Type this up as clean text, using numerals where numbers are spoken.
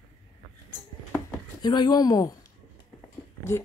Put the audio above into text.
Ewura, you want more? Gye.